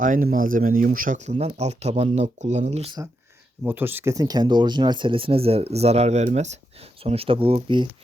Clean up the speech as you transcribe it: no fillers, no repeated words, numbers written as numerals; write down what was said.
Aynı malzemenin yumuşaklığından alt tabanına kullanılırsa motosikletin kendi orijinal selesine zarar vermez. Sonuçta bu bir